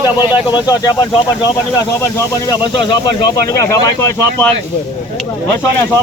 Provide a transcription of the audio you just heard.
બોલ ભાઈ, 253, 54, 54 રૂપિયા, 54, 54 રૂપિયા, 254, 54 રૂપિયા, સવાઈ કોઈ 54, 200 ને.